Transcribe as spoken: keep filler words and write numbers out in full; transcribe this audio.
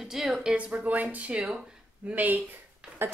To do is we're going to make a